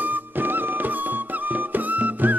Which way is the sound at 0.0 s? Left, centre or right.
Right.